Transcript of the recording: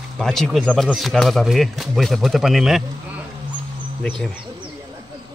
पाची को ज़बरदस्त शिकार होता भाई वैसे बहुत पानी में। देखिए भाई।